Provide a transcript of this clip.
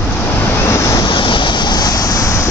(no speech)